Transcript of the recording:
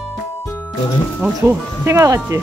어, 좋아. 생화 같지?